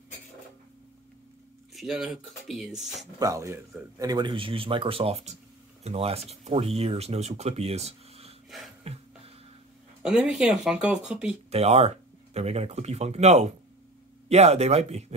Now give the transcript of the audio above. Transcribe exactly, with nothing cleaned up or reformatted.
If you don't know who Clippy is. Well, yeah, the, anyone who's used Microsoft in the last forty years knows who Clippy is. Are they making a Funko of Clippy? They are. They're making a Clippy Funko. No. Yeah, they might be.